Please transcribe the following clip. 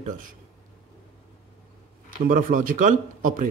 Number of logical operators.